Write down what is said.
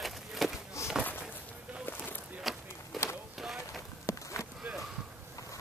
See everything on the side of this window, see everything from the hillside. Look at this.